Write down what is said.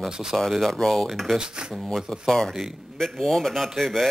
In our society, that role invests them with authority. A bit warm, but not too bad.